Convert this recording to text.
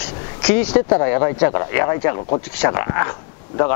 気にしてたらやられちゃうから、やられちゃうから、こっち来ちゃうから。だから。